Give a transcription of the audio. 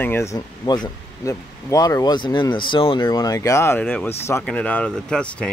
The water wasn't in the cylinder when I got it. It was sucking it out of the test tank.